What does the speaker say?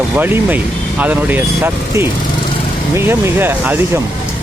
வலிமை, அதனுடைய சக்தி மிக மிக அதிகம்.